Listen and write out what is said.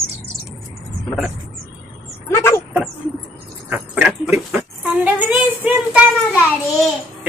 అందుకు తీసుకుంటాను డాడీ.